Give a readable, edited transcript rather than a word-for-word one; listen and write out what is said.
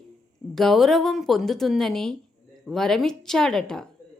గౌరవం పొందుతుందని వరమిచ్చాడట.